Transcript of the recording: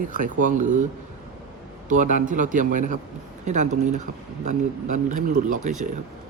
ไขควงหรือ ตัวดันที่เราเตรียมไว้นะครับ ให้ดันตรงนี้นะครับ ดันดันให้มันหลุดล็อกเฉยๆครับ